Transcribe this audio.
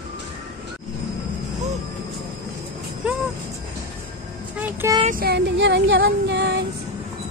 Hai guys, ada jalan-jalan guys.